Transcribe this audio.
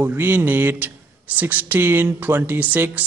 We need 16, 26.